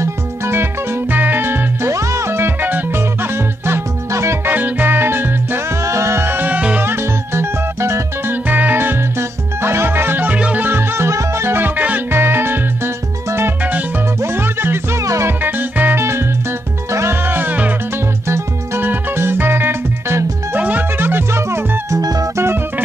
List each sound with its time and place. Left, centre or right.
0.0 s music: right
4.5 s music: right
5.9 s music: right; by 6.8 s centre
6.8 s music: right
8.5 s music: right
15.4 s music: right
21.9 s music: right